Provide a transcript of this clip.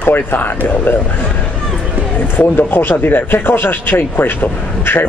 Coetaneo, vero? In fondo cosa direbbe? Che cosa c'è in questo? C'è